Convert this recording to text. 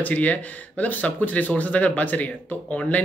बच रही है, मतलब सब कुछ रिसोर्सेज अगर बच रही हैं तो ऑनलाइन।